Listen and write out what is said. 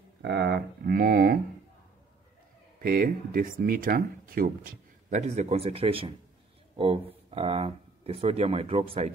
Mole per decimeter cubed. That is the concentration of the sodium hydroxide.